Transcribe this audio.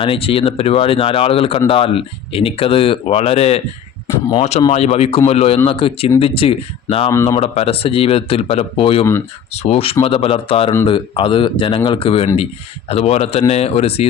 ഞാൻ ഈ ചെയ്യുന്ന പരിപാടി നാലാളുകൾ കണ്ടാൽ എനിക്കത് വളരെ മോശമായി ഭവിക്കുമല്ലോ എന്നൊക്കെ ചിന്തിച്ച് നാം നമ്മുടെ പരസ്യ ജീവിതത്തിൽ പലപ്പോഴും സൂക്ഷ്മത പുലർത്താറുണ്ട്, അത് ജനങ്ങൾക്ക് വേണ്ടി. അതുപോലെ തന്നെ ഒരു.